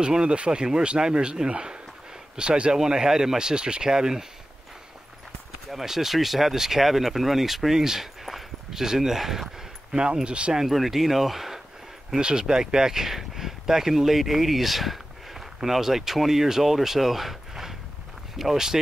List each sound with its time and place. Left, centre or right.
0.0 s a man's voice: right
2.8 s speech: centre
5.7 s speech: centre
9.9 s a man's voice: right
10.7 s speech: centre
12.2 s speech: centre